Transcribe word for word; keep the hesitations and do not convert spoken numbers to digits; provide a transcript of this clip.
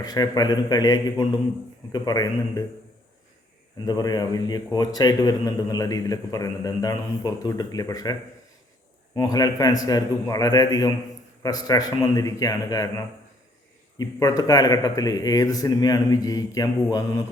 പക്ഷേ പലരും കളിയാക്കിക്കൊണ്ടും ഒക്കെ പറയുന്നുണ്ട്, എന്താ പറയുക, വലിയ കോച്ചായിട്ട് വരുന്നുണ്ട് എന്നുള്ള രീതിയിലൊക്കെ പറയുന്നുണ്ട്. എന്താണെന്നൊന്നും പുറത്തു വിട്ടിട്ടില്ല. പക്ഷേ മോഹൻലാൽ ഫാൻസുകാർക്ക് വളരെയധികം ഫ്രസ്ട്രേഷൻ വന്നിരിക്കുകയാണ്. കാരണം ഇപ്പോഴത്തെ കാലഘട്ടത്തിൽ ഏത് സിനിമയാണ് വിജയിക്കാൻ പോവുകയെന്നൊക്കെ.